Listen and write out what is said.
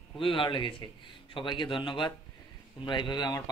খুবই ভালো লেগেছে। সবাইকে ধন্যবাদ, তোমরা এইভাবে আমার।